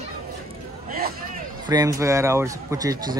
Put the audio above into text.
Frames वगैरह और सब कुछ चीज़ें।